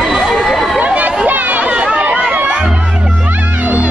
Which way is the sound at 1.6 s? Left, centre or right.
Right.